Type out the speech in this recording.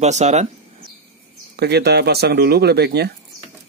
Pasaran. Oke, kita pasang dulu playbacknya.